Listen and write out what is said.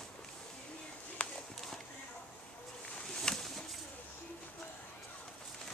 Give me your tickets right now, or else.